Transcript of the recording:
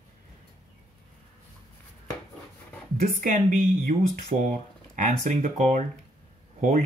This can be used for answering the call, holding.